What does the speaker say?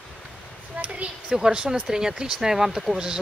Смотри. Все хорошо, настроение отличное. Вам такого же желаю.